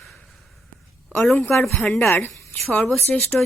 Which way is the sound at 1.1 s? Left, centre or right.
Centre.